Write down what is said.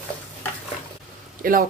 ఇలా.